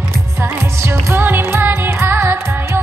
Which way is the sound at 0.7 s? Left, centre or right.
Right.